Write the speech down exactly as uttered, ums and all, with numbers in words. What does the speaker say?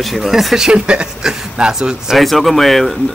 Schön war's. Schön wär's. Nein, so, so. Ja, ich sage mal,